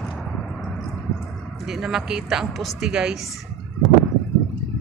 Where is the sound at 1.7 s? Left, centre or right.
Centre.